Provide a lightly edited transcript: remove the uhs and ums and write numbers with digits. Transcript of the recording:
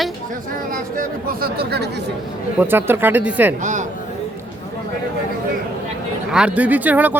শেষে লাস্টে আমি 75 কাটি দিছি। 75 কাটে দিছেন। হ্যাঁ। আর দুই বিচের হলো।